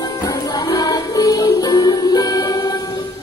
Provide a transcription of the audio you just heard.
And a Happy New Year.